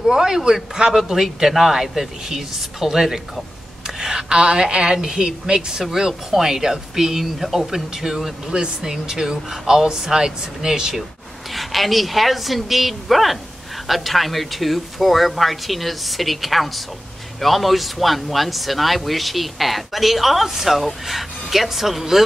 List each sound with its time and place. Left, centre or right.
0.1 s speech: centre
4.3 s a woman's voice: right
11.5 s speech: centre